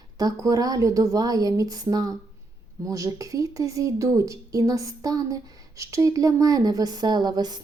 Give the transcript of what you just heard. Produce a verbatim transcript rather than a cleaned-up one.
та кора льодовая міцна. Може, квіти зійдуть і настане ще й для мене весела весна.